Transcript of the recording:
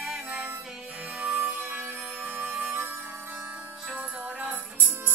Elmentél, sodor a víz.